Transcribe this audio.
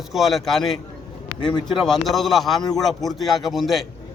చేసుకోవాలి. కానీ మేము ఇచ్చిన 100 రోజుల హామీ కూడా పూర్తి కాకముందే.